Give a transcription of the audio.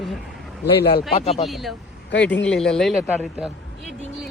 લઈ લે હાલ, પાકા પાકા. કઈ ઢીંગલી લે, લઈ લે તારી રીતે હાલ. એ ઢીંગલી.